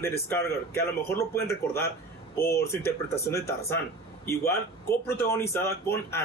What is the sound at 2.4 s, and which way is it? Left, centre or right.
Speech, left.